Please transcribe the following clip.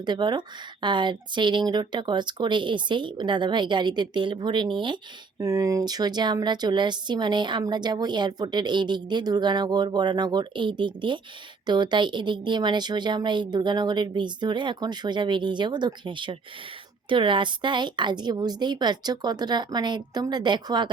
পারো। আর সেই রিং রোডটা ক্রস করে এসেই দাদাভাই গাড়িতে তেল ভরে নিয়ে সোজা আমরা চলে আসছি। মানে আমরা যাব এয়ারপোর্টের এই দিক দিয়ে, দুর্গানগর, বরানগর এই দিক দিয়ে। তো তাই এদিক দিয়ে মানে সোজা আমরা এই দুর্গানগরের ব্রিজ ধরে এখন সোজা বেরিয়ে যাব দক্ষিণেশ্বর। তো রাস্তায় আজকে বুঝতেই পারছো কতটা, মানে তোমরা দেখো।